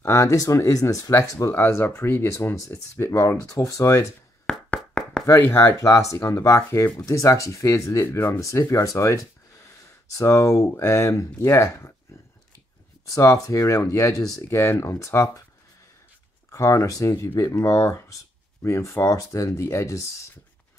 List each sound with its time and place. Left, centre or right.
0.0 s speech: left
1.5 s speech: left
4.5 s a sound: centre
5.2 s speech: left
5.8 s speech: left
13.1 s speech: left
16.5 s speech: left